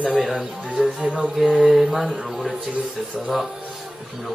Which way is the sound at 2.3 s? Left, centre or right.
Centre.